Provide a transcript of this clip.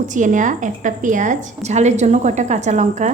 কুচিয়ে নেওয়া একটা পেঁয়াজ, ঝালের জন্য কটা কাঁচা লঙ্কা।